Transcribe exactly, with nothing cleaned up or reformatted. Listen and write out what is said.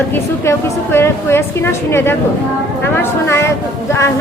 কিছু কেউ কিছু কয়েস কিনা শুনে দেখো। আমার শোনায়।